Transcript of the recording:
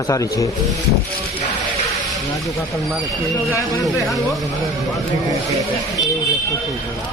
સારી છે. રાજુ કાકા મારે. પૂછવું પડે.